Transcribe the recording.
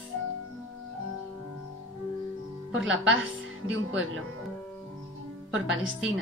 Por la paz de un pueblo, por Palestina.